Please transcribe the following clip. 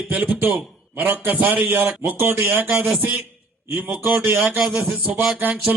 తెలుపుతూ మరొక్కసారి ఇవాళ ముక్కోటి ఏకాదశి, ఈ ముక్కోటి ఏకాదశి శుభాకాంక్షలు.